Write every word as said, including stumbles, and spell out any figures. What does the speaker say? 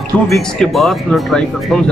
Two weeks के बाद try करता हूँ।